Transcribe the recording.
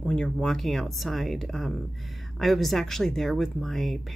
When you're walking outside, I was actually there with my